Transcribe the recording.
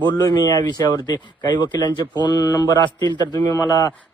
बोललो मी या विषयावरती. काही वकिलांचे फोन नंबर असतील तर तुम्ही मला.